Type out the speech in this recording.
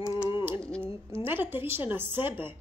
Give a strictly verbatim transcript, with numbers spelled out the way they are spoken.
Ne date više na sebe.